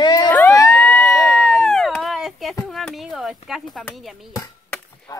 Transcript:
No, es que ese es un amigo, es casi familia mía.